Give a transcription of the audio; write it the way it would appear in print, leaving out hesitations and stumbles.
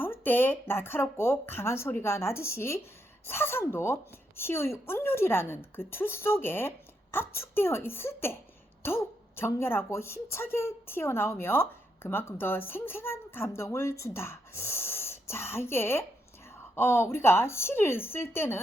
때 날카롭고 강한 소리가 나듯이 사상도 시의 운율이라는 그 틀 속에 압축되어 있을 때 더욱 격렬하고 힘차게 튀어나오며 그만큼 더 생생한 감동을 준다. 자, 이게 우리가 시를 쓸 때는